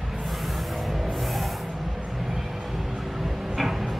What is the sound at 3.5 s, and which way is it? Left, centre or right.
Music, centre.